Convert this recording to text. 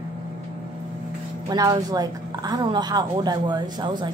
When I was like, I don't know how old I was. I was like